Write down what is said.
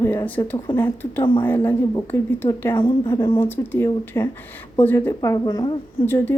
হয়ে আছে, তখন এতটা মায়া লাগে, বুকের ভিতরটা এমনভাবে মোচড় দিয়ে উঠে বোঝাতে পারবো না। যদিও।